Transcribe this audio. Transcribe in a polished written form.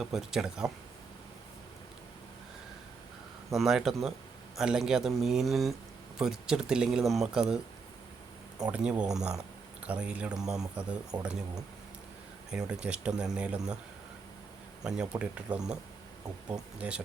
പൊരിച്ചെടുക്കാം നന്നായിട്ടൊന്ന്. അല്ലെങ്കിൽ അത് മീനിൻ പൊരിച്ചെടുത്തില്ലെങ്കിൽ നമുക്കത് ഉടഞ്ഞു പോകുന്നതാണ്. കറിയിലിടുമ്പോൾ നമുക്കത് ഉടഞ്ഞു പോകും. അതിനോട് ജസ്റ്റ് ഒന്ന് എണ്ണയിലൊന്ന് മഞ്ഞൾപ്പൊടി ഇട്ടിട്ടൊന്ന് ഉപ്പും ലേശം.